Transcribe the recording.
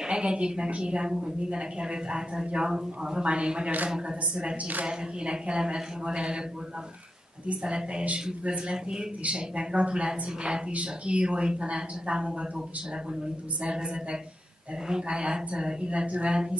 Engedjék meg, kérem, hogy mindenek előtt átadjam a Romániai Magyar Demokrata Szövetség elnökének, Kelemen Hunor elnök úrnak a tiszteletteljes üdvözletét, és egyben gratulációját is a kiírói tanács, a támogatók és a lebonyolító szervezetek munkáját illetően.